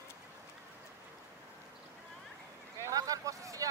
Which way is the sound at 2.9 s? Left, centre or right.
Right.